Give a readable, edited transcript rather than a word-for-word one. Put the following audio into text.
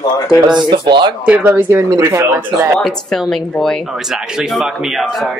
Dave Is this the vlog? Dave Lovey's giving me the camera today. It's filming, boy. Oh, it's actually fucked me up, sorry.